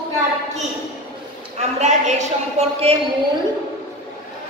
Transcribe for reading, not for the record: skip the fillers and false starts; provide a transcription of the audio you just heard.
কি, আমরা এ সম্পর্কে মূল।